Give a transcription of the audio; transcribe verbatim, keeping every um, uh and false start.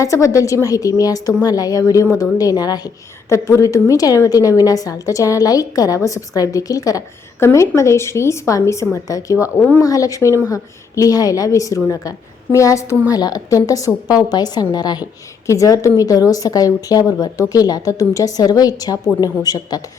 याचबद्दलची माहिती मी आज तुम्हाला या व्हिडिओमधून देणार आहे. तत्पूर्वी तुम्ही चॅनलमध्ये नवीन असाल तर चॅनल लाईक करा व सबस्क्राईब देखील करा. कमेंटमध्ये श्री स्वामी समर्थ किंवा ओम महालक्ष्मी नमः लिहायला विसरू नका. मी आज तुम्हाला अत्यंत सोपा उपाय सांगणार आहे की जर तुम्ही दररोज सकाळी उठल्याबरोबर तो केला तर तुमच्या सर्व इच्छा पूर्ण होऊ शकतात.